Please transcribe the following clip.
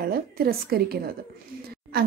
തിരസ്കരിക്കുന്നത്.